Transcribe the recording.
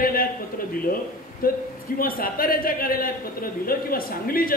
कार्यालयात पत्र दिलं तर किंवा साताऱ्याच्या कार्यालयात पत्र दिलं किंवा सांगलीच्या.